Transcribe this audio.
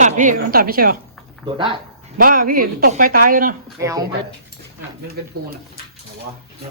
ตัดพี่มันตัดไม่ใช่เหรอ โดดได้ บ้าพี่ตกไปตายเลยนะ ไม่เอา อ่ะมันเป็นปูนอ่ะ ไหนวะ